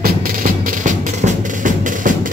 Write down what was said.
(no speech)